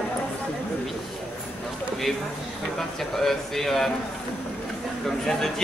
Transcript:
Oui. Non, mais vous pouvez pas, c'est comme je viens de dire.